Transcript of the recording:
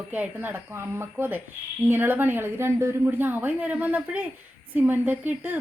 ഒക്കെ ആയിട്ട് നടക്കും. അമ്മക്കും അതെ, ഇങ്ങനെയുള്ള പണികൾ. രണ്ടുപേരും കൂടി ഞാൻ വൈകുന്നേരം വന്നപ്പോഴേ സിമന്റൊക്കെ ഇട്ട്.